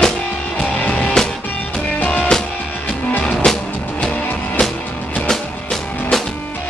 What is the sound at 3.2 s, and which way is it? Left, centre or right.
Music, centre.